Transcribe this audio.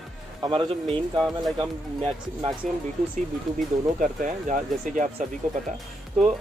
हमारा जो मेन काम है, लाइक हम maximum B2C B2B दोनों करते हैं, जहाँ जैसे कि आप सभी को पता है। तो।